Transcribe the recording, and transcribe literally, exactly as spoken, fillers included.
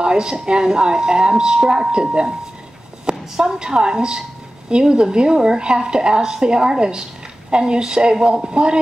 And I abstracted them. Sometimes you, the viewer, have to ask the artist, and you say, well, what